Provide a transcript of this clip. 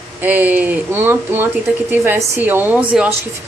Uma tinta que tivesse 11, eu acho que fica.